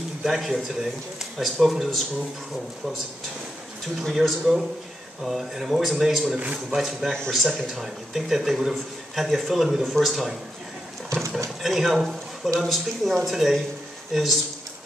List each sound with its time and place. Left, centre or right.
0.2 s speech: centre
4.0 s speech: centre
6.3 s speech: right
6.7 s speech: centre
7.1 s speech: centre
7.3 s speech: centre
11.1 s a sound: right
11.6 s speech: centre